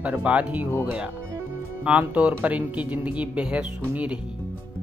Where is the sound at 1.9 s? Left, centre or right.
Centre.